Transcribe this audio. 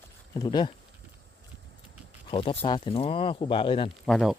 มาดูเด้อ เขาตะปลาเถอะเนาะ ครูบาเอ้ยนั่น ว่าแล้ว